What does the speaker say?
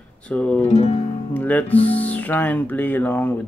So let's try and play along with.